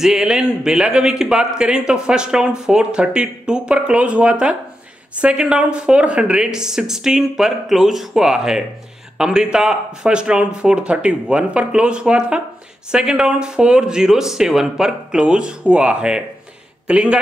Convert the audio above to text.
JLN Belagavi की बात करें तो फर्स्ट राउंड 432 पर क्लोज हुआ था, सेकंड राउंड 416 पर क्लोज हुआ है। अमृता फर्स्ट राउंड 431 पर क्लोज हुआ था, सेकंड राउंड 407 पर क्लोज हुआ है। कलिंगा।